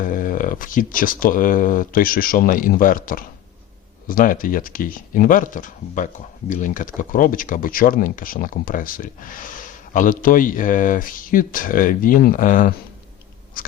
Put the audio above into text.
Вхід той, що йшов на інвертор. Знаєте, є такий інвертор Beko, біленька така коробочка або чорненька, що на компресорі. Але той вхід, він,